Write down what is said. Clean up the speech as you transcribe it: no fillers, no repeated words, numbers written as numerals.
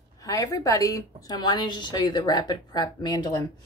Hi everybody. So I'm wanting to show you the Rapid Prep Mandolin.